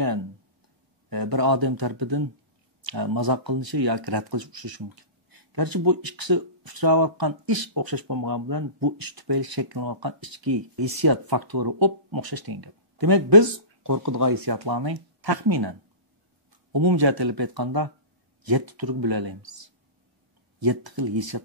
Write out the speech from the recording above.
بىر ئادەم تەرىپىدىن مازاق قىلىنىشى ياكى رەت قىلىش ئۇچرىشى مۇمكىن. گەرچە بۇ ئىككىسى ئۇچراۋاتقان ئىش ئوخشاش بولمىغان بىلەن، بۇ ئىش تۈپەيلى شەكىللىنىۋاتقان ئىچكى ھېسسىيات فاكتورى ئوپمۇئوخشاش دېگەن گەپ. دېمەك، بىز قورقىدىغان ھېسسىياتلارنى تەخمىنەن، ئومۇمىي جەھەتتە ئېلىپ ئېيتقاندا، يەتتە تۈرگە بۆلەلەيمىز. يەتتە خىل ھېسسىيات.